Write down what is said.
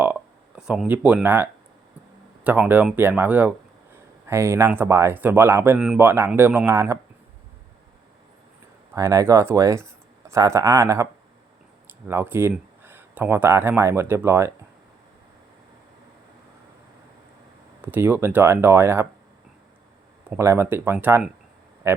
ทรงญี่ปุ่นนะฮะ เจ้าของเดิมเปลี่ยนมาเพื่อ ให้นั่งสบาย ส่วนเบาะหลังเป็นเบาะหนังเดิมโรงงานครับ ภายในก็สวยสะอาดสะอ้านนะครับ เราคลีน ทำความสะอาดให้ใหม่หมดเรียบร้อย วิทยุเป็นจอ Android นะครับ พวงมาลัยมัลติฟังก์ชัน แอร์